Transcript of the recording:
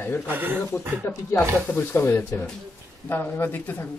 এবার কাজের জায়গা প্রত্যেকটা পিকি আস্তে আস্তে পরিষ্কার হয়ে যাচ্ছে। এবার দাঁড়াও, এবার দেখতে থাকো।